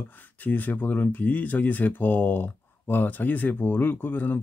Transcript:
T세포들은 비자기세포와 자기세포를 구별하는.